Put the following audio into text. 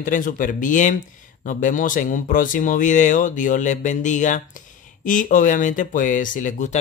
Súper bien. Nos vemos en un próximo video. Dios les bendiga. Y obviamente, pues si les gusta